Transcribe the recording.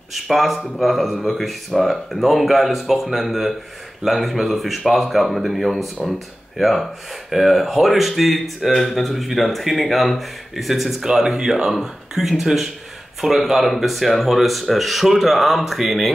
Spaß gebracht. Also wirklich, es war ein enorm geiles Wochenende. Lange nicht mehr so viel Spaß gehabt mit den Jungs und ja, heute steht natürlich wieder ein Training an. Ich sitze jetzt gerade hier am Küchentisch, futter gerade ein bisschen. Heute ist Schulter-Arm-Training.